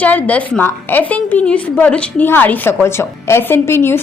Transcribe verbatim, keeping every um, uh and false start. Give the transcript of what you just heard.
હજાર દસમાં SNP news Bharuch નિહાળી શકો છો. SNP news.